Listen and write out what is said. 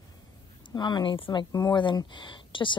Mama needs like more than just